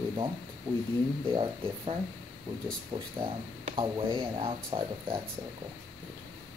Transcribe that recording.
We don't. We deem they are different. We just push them away and outside of that circle.